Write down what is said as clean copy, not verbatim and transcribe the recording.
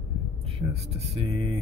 Just to see.